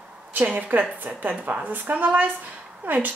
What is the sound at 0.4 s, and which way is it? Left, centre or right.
A woman's voice, right.